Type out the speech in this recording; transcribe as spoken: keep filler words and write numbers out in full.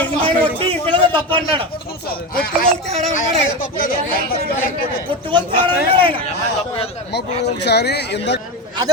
ఆయన వచ్చి ఈ పిల్లలు తప్పు అంటాడు. కొట్టుబోలు తేడా అన్నాడు ఆయన. కొట్టుబోలు తేడా అన్నాడు ఆయన. మాకు ఒకసారి ఇందాక.